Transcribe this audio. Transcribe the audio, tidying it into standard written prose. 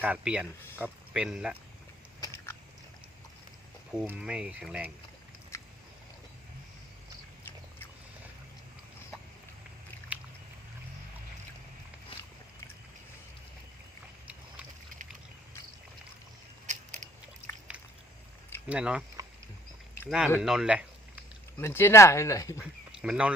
กาศเปลี่ยนก็เป็นละ ภูมิไม่แข็งแรง แน่นอน หน้าเหมือนนนท์เลย มันเจ๊หน้าไหน เหมือนนนท์